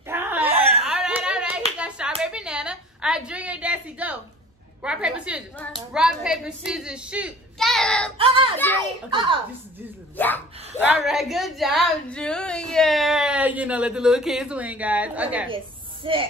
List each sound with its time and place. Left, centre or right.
0.0 s wail: centre
0.5 s whimper: centre
0.8 s a sound: centre
1.8 s clapping: centre
2.2 s a sound: centre
4.8 s speech: centre
9.1 s a woman's voice: centre
10.1 s speech: centre
15.5 s snake: centre